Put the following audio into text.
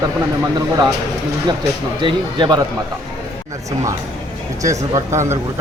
తరఫున మేమందరం కూడా విజ్ఞప్తి చేస్తున్నాం. జై హింద్, జై భారత్ మాత. నరసింహ ఇచ్చేసిన భక్తులందరూ కూడా.